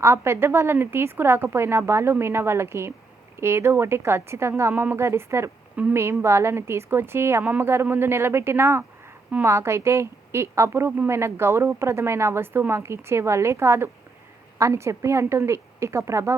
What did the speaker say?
ఆ పెద్దవాళ్ళని తీసుకురాకపోయినా బాలు మీనా వాళ్ళకి ఏదో ఒకటి ఖచ్చితంగా అమ్మమ్మ గారు ఇస్తారు. మేం వాళ్ళని తీసుకొచ్చి అమ్మమ్మ గారు ముందు నిలబెట్టినా మాకైతే ఈ అపురూపమైన గౌరవప్రదమైన వస్తువు మాకు ఇచ్చేవాళ్ళే కాదు అని చెప్పి అంటుంది. ఇక ప్రభ.